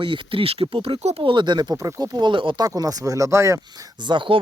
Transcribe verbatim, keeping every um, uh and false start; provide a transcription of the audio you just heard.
Ми їх трішки поприкопували, де не поприкопували. Отак у нас виглядає захована.